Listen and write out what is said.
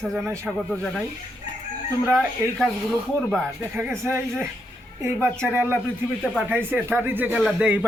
জানাই, স্বাগত জানাই। তোমরা এই কাজগুলো করবা। দেখা গেছে এই যে এই বাচ্চারা আল্লাহ পৃথিবীতে পাঠাইছে, তার রিজেক আল্লাহ দেয়।